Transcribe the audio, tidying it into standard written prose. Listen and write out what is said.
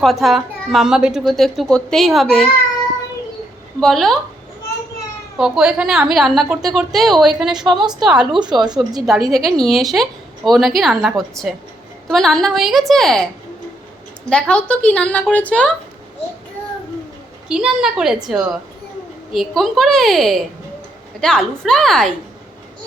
কথা, মাম্মা বেটুকে তো একটু করতেই হবে, বলো। কোকো এখানে আমি রান্না করতে করতে ও এখানে সমস্ত আলু সবজি ডালি থেকে নিয়ে এসে ও নাকি রান্না করছে। তোমার রান্না হয়ে গেছে? দেখাও তো কি রান্না করেছো। কি রান্না করেছো? এরকম করে এটা আলু ফ্রাই।